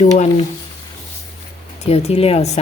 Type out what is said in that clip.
ด่วน เที่ยวที่แล้ว